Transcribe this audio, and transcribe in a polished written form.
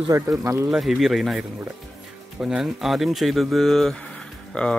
ദിവസമായിട്ട് നല്ല ഹെവി റെയിനായിരുന്നു ഇവിടെ. അപ്പോൾ ഞാൻ ആദ്യം ചെയ്തത്